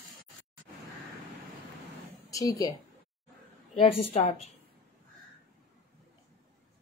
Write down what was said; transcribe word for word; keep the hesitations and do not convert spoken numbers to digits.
ठीक है, let's start.